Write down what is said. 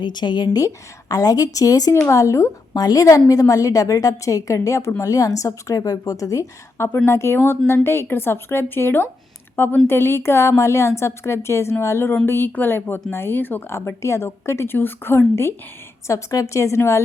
చేయండి. అలాగే చేసిన వాళ్ళు మళ్ళీ దాని మీద మళ్ళీ డబుల్ ట్యాప్ చేయకండి, అప్పుడు మళ్ళీ అన్సబ్స్క్రైబ్ అయిపోతుంది. అప్పుడు నాకేమవుతుందంటే ఇక్కడ సబ్స్క్రైబ్ చేయడం పాపం తెలియక మళ్ళీ అన్సబ్స్క్రైబ్ చేసిన వాళ్ళు రెండు ఈక్వల్ అయిపోతున్నాయి. సో కాబట్టి అదొక్కటి చూసుకోండి. సబ్స్క్రైబ్ చేసిన వాళ్ళు.